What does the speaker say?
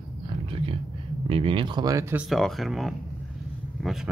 همونطور که می‌بینید. خب، برای تست آخر ما.